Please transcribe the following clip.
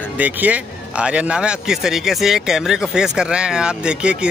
देखिए आर्यन नाम है, किस तरीके से ये कैमरे को फेस कर रहे हैं। आप देखिए कि।